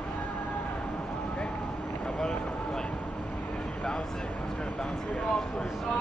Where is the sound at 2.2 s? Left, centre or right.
Left.